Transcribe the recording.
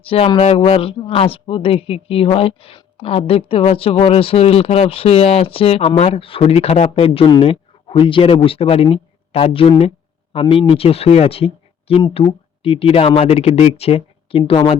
আমরা একবার আসবো, দেখি কি হয়। আর দেখতে পাচ্ছ বরের শরীর খারাপ, শুয়ে আছে। আমার শরীর খারাপের জন্যে হুইল চেয়ারে বসতে পারিনি, তার জন্যে আমি নিচে শুয়ে আছি। কিন্তু টিটিরা আমাদেরকে দেখছে, কিন্তু আমাদের।